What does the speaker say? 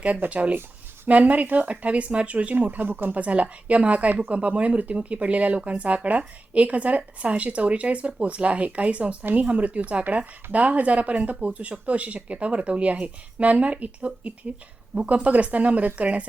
बचावले. म्यानमार इथं 28 मार्च रोजी मोठा भूकंप झाला. या महाकाय भूकंपामुळे मृत्युमुखी पडलेल्या लोकांचा आकडा 1644वर पोहोचला आहे. काही संस्थांनी हा मृत्यूचा आकडा 10,000पर्यंत पोहोचू शकतो अशी शक्यता वर्तवली आहे. म्यानमार येथील भूकंपग्रस्तांना मदत करण्यासाठी.